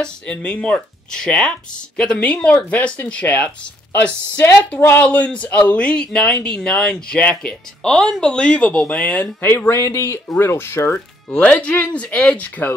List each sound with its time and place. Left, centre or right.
0.0 s speech: centre
5.0 s speech: centre
11.2 s speech: centre